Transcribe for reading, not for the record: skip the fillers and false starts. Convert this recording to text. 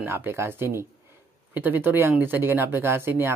Aplikasi ini. Fitur-fitur yang disajikan aplikasi ini.